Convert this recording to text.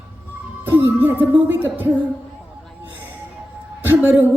ที่หญิงอยากจะมอบให้กับเธอธรรมรงค์